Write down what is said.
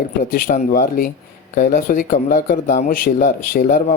प्रतिष्ठान वारली, कैलासवासी कमलाकर दामू शेलार, शेलार.